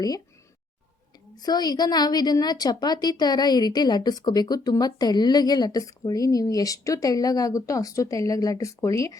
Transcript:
So ಈಗ ನಾವು ಇದನ್ನು ಚಪಾತಿ ಥರ ಈ ರೀತಿ ಲಟ್ಟಿಸ್ಕೋಬೇಕು. ತುಂಬ ತೆಳ್ಳಗೆ ಲಟ್ಟಿಸ್ಕೊಳ್ಳಿ. ನೀವು ಎಷ್ಟು ತೆಳ್ಳಗಾಗುತ್ತೋ ಅಷ್ಟು ತೆಳ್ಳಗೆ ಲಟ್ಟಿಸ್ಕೊಳ್ಳಿ.